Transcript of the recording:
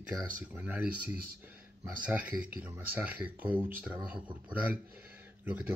Psicoanálisis, masaje, quiromasaje, coach, trabajo corporal, lo que te